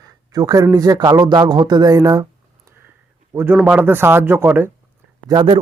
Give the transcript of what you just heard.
চোখের নিচে কালো দাগ হতে দেয় না, ওজন বাড়াতে সাহায্য করে। যাদের